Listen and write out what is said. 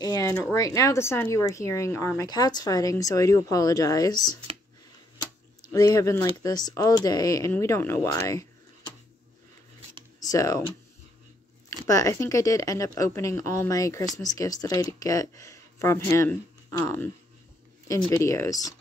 And right now the sound you are hearing are my cats fighting, so I do apologize. They have been like this all day, and we don't know why. So, but I think I did end up opening all my Christmas gifts that I did get from him in videos.